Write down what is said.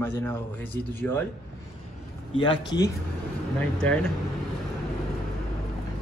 Armazenar o resíduo de óleo. E aqui na interna.